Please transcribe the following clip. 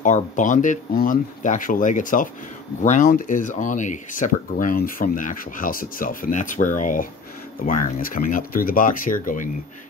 Are bonded on the actual leg itself. Ground is on a separate ground from the actual house itself, and that's where all the wiring is coming up through the box here, going